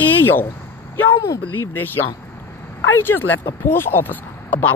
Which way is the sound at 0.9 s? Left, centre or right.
Left.